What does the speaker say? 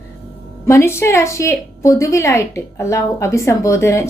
മനുഷ്യരാശിയെ പൊതുവിലായിട്ട് അള്ളാഹു അഭിസംബോധന